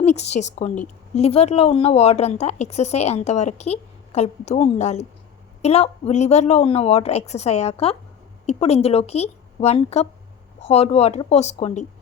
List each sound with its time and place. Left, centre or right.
0.0 s a woman's voice: left